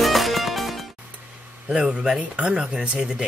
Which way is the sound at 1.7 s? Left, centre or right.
Right.